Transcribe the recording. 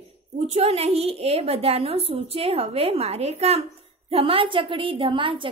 પૂછો નહીં એ બધાનું શું છે હવે મારે કામ. ધમાચકડી ધમા.